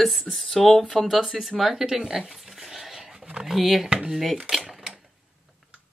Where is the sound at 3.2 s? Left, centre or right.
Right.